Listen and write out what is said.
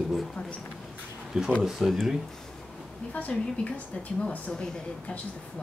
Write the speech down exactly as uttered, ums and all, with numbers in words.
Four days ago. Before the surgery? Before surgery, because the tumor was so big that it touches the floor.